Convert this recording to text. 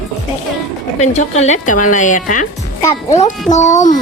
มันเป็นช็อกโกแลตกับอะไรอะคะ กับลูกนม